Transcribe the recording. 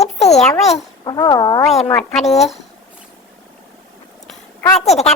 24แล้วเว้ย โอ้โห หมดพอดี ก็กิจกรรม